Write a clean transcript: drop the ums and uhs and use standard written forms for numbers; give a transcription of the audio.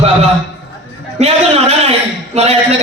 बाबा, मी अजून नादा नाही, मला यातलं.